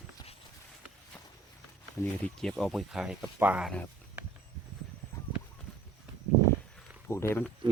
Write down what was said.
อันนี้ก็ที่เก็บเอาไปขายกับป่านะครับ พวกใดมัน